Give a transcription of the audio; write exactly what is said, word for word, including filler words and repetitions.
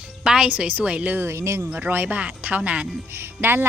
ป้ายสวยๆเลย หนึ่งร้อย บาทเท่านั้น ด้าน